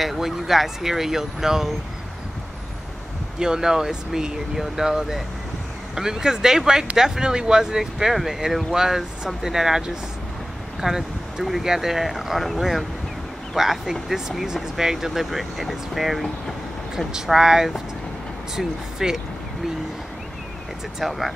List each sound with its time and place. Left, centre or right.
0.0 s speech: centre
3.3 s speech: centre
21.0 s speech: centre